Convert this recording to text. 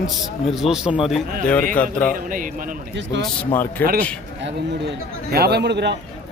మీరు చూస్తున్నది Devarakadra bulls market. 53,000. 53 gram.